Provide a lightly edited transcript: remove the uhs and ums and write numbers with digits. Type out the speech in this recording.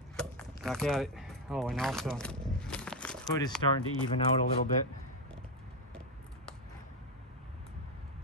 Back at it. Oh, and also, hood is starting to even out a little bit.